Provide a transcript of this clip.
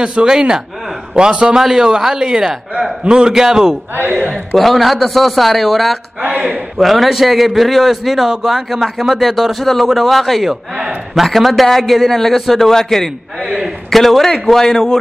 Sugayna waa Soomaaliya oo waxaa la yidhaah Nuur Gaabow. Wuxuuna hadda soo saaray waraaq, wuxuuna sheegay berri oo Isniin oo go'aanka maxkamadda ee doorashada lagu dhawaaqayo maxkamadda aaggeeda inaan laga soo dhowaa karin. Kala wareeg waayna wuu.